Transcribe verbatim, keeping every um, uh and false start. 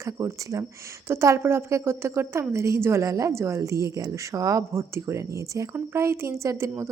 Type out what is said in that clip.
করছিলাম। তো তারপর অপেক্ষা করতে করতে আমাদের এই জলালা জল দিয়ে গেল, সব ভর্তি করে নিয়েছে। এখন প্রায় তিন চার দিন মতো।